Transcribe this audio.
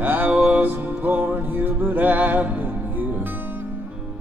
I wasn't born here, but I've been here.